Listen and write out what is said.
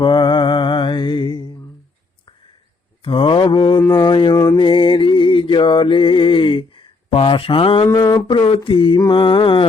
পায়। তব নয়নেরই জলে পাষাণ প্রতিমা।